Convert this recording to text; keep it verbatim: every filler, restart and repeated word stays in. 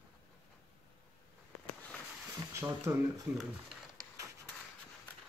Aqac ɛawed tani tenneɣni.